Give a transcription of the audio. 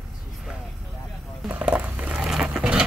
It's just that part.